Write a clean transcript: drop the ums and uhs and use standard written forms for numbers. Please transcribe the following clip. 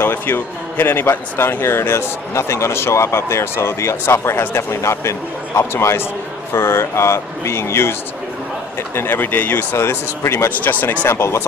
So if you hit any buttons down here, there's nothing going to show up up there. So the software has definitely not been optimized for being used in everyday use. So this is pretty much just an example. What's